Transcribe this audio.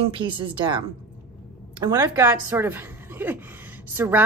Pieces down. And what I've got sort of surrounding